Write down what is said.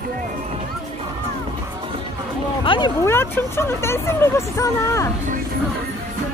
아니 뭐야, 춤추는 댄싱 로봇이잖아.